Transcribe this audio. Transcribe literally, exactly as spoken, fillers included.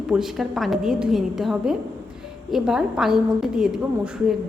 পরিষ্কার পানি দিয়ে ধুয়ে নিতে হবে। এবার পানির মধ্যে দিয়ে দিব মসুরের।